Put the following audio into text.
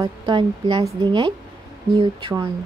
Proton plus dengan neutron.